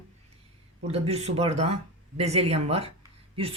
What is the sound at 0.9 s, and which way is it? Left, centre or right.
Speech, centre.